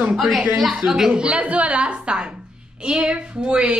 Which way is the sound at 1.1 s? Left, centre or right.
Right.